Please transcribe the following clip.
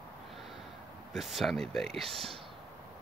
The sunny days.